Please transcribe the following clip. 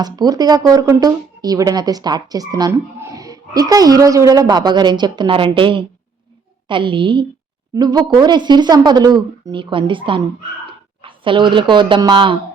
మనస్ఫూర్తిగా కోరుకుంటూ ఈ వీడియోనైతే స్టార్ట్ చేస్తున్నాను. ఇక ఈరోజు వీడియోలో బాబాగారు ఏం చెప్తున్నారంటే, తల్లి, నువ్వు కోరే సిరి సంపదలు నీకు అందిస్తాను, అస్సలు వదులుకోవద్దమ్మా.